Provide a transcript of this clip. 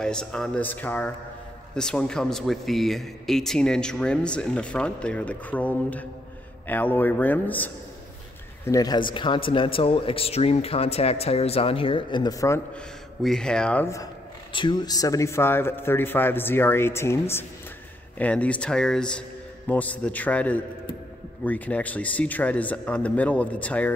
On this car, this one comes with the 18-inch rims in the front. They are the chromed alloy rims. And it has Continental ExtremeContact tires on here. In the front, we have two 75/35 ZR18s. And these tires, most of the tread, where you can actually see tread, is on the middle of the tire.